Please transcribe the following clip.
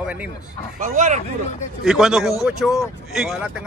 Venimos. Y cuando jugó mucho, ojalá.